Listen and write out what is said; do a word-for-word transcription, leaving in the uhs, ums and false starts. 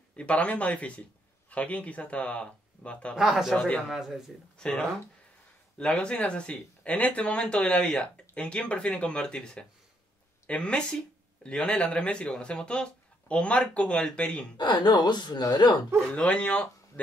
Y para mí es más difícil. Joaquín quizás está, va a estar Ah, ya sé cuándo debatiendo. vas a decir. Sí, ¿no? La consigna es así. En este momento de la vida, ¿en quién prefieren convertirse? ¿En Messi? Lionel Andrés Messi, lo conocemos todos. ¿O Marcos Galperín? Ah, no, vos sos un ladrón. El dueño.